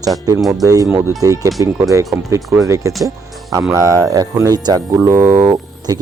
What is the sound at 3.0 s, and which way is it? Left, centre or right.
Music, right.